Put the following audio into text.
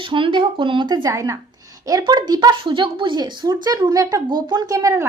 সন্দেহ কোনো মতে যায় না। এরপর দীপা সুযোগ বুঝে সূর্যের রুমে একটা গোপন ক্যামেরা।